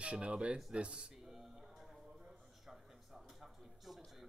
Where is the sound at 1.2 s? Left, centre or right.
Centre.